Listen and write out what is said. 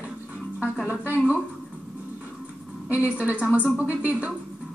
Acá lo tengo. Y listo, le echamos un poquitito.